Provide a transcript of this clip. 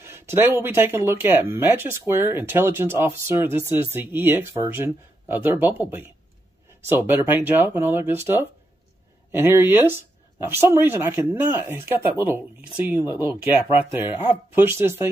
Today we'll be taking a look at Magisquare Intelligence Officer. This is the EX version of their Bumblebee. So better paint job and all that good stuff. And here he is. Now for some reason I cannot, he's got that little, you see that little gap right there. I pushed this thing.